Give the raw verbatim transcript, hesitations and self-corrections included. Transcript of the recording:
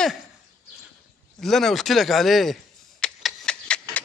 اللي أنا قلت لك عليه.